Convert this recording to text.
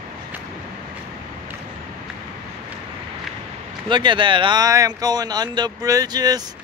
Look at that, I am going under bridges.